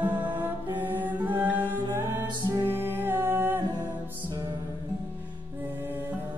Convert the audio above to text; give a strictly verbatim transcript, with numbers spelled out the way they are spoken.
Up in the nursery and observe.